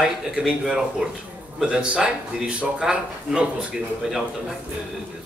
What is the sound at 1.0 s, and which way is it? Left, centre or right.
A man's voice, right.